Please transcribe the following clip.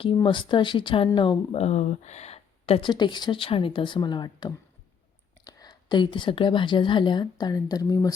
की मस्त अशी छान त्याचं टेक्स्चर छान येतं असं मला वाटतं. तर इथे सगळ्या भाज्या झाल्या. त्यानंतर मी मस्त.